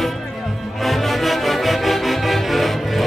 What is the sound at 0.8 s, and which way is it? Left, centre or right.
Music, centre.